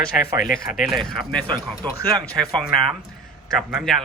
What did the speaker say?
ก็ใช้ฝอยเหล็กขัดได้เลยครับ ในส่วนของตัวเครื่องใช้ฟองน้ำกับน้ำยา